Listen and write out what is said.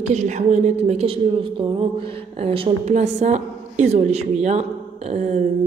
كاش الحوانت، ما كاش les restaurants، شغل بلاصة isolée شوية.